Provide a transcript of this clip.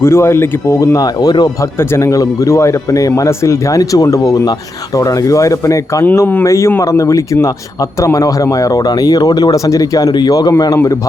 ഗുരുവായൂരിലേക്ക് പോകുന്ന ഓരോ ഭക്തജനങ്ങളും ഗുരുവായൂരപ്പനെ മനസ്സിൽ ധ്യാനിച്ചു കൊണ്ടുപോകുന്ന റോഡാണ്. ഗുരുവായൂരപ്പനെ കണ്ണും മെയ്യും മറന്ന് വിളിക്കുന്ന അത്ര മനോഹരമായ റോഡാണ്. ഈ റോഡിലൂടെ സഞ്ചരിക്കാൻ ഒരു യോഗം വേണം, ഒരു